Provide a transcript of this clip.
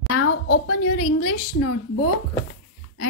Now open your English notebook.